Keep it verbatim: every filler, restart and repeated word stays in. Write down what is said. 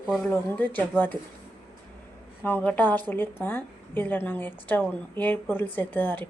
பொருள் வந்து ஜவ்வாது. நான் உங்கள்கிட்ட ஆறு சொல்லியிருப்பேன். இதில் நாங்கள் எக்ஸ்ட்ரா ஒன்று ஏழு பொருள் சேர்த்து அரைப்போம்.